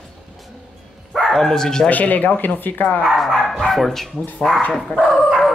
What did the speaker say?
Olha a mãozinha de Eu achei legal que não fica forte. Muito forte, é, fica.